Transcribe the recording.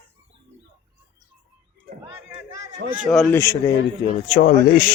4400 টাকা বিক্রি হলো, 44।